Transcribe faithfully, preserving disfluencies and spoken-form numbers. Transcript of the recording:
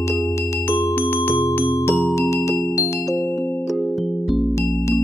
(no speech)